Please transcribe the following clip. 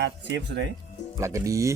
เชฟสุดเลย ปลากระดี